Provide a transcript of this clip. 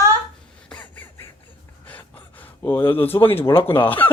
너 수박인지 몰랐구나.